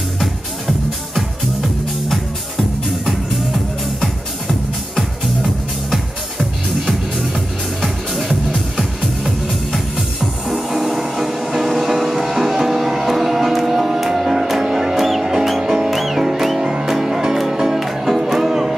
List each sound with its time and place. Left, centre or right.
0.2 s music: centre
9.5 s music: centre
10.5 s music: centre